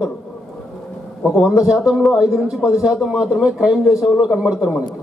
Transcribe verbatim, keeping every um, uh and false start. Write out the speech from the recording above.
ఒక వంద శాతంలో ఐదు నుంచి పది శాతం మాత్రమే క్రైమ్ చేసే వాళ్ళు కనబడతారు మనకి.